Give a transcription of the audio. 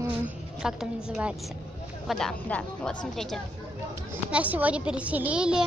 Как там называется? Вода, да. Вот, смотрите. Нас сегодня переселили.